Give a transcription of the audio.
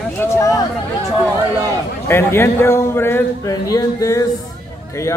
Pendientes, hombres, pendientes. Que ya.